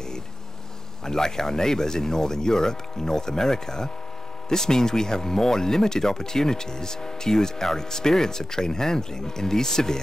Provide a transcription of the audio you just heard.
Unlike our neighbours in Northern Europe and North America, this means we have more limited opportunities to use our experience of train handling in these severe